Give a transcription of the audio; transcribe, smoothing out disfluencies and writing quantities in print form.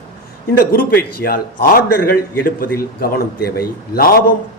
இந்த குரு பயிற்சியால் ஆர்டர்கள் எடுப்பதில் கவனம் தேவை. லாபம்.